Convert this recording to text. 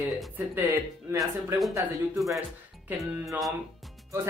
Me hacen preguntas de youtubers que no... O sea,